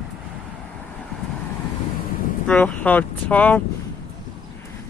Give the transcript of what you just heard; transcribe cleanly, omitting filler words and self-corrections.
The hotel.